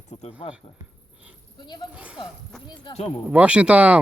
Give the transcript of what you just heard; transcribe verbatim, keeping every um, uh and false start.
Co to jest warte? Tylko nie w ognisko, żeby nie zgasło. Czemu? Właśnie tam.